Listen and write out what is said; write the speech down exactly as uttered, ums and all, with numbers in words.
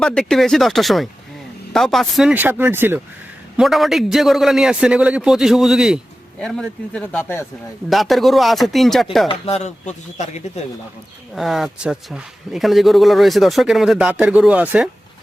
দেখতে পেয়েছি দশটার সময়, তাও পাঁচ মিনিট সাত মিনিট ছিল। মোটামুটি যে গরুগুলো নিয়ে আসছেন এগুলো কি পঁচিশ উপযোগী? এর মধ্যে তিন চারটা দাঁতাই আছে ভাই। দাঁতের গরু আছে তিন চারটা। আপনার পঁচিশে টার্গেটই তো এগুলো এখন। আচ্ছা আচ্ছা, এখানে যে গরুগুলো রয়েছে দর্শক, এর মধ্যে দাঁতের গরু আছে।